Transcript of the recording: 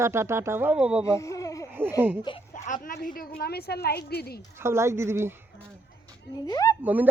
Tata tata, বাবা বাবা। আপনার ভিডিওগুলো আমি স্যার লাইক দিয়ে দিই। সব লাইক দিয়ে দিবি। মমিন।